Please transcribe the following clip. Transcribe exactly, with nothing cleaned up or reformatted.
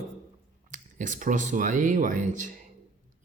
X 플러스 y, y의